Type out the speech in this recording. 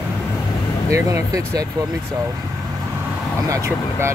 They're going to fix that for me, so I'm not tripping about